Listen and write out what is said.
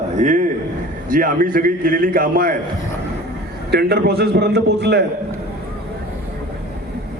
हे जी आम्ही सगळी केलेली कामं आहेत, टेंडर प्रोसेसपर्यंत पोहोचले आहेत.